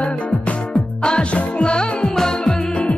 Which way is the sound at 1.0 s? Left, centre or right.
Left.